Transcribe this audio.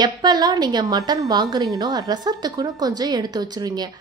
எப்பெல்லாம் நீங்கள் மட்டன் வாங்குறீங்களோ ரசத்துக்குன்னு கொஞ்சம் எடுத்து வச்சிருவீங்க.